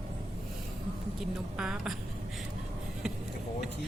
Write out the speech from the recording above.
กินนมป้าปะ จะบอกว่าขี้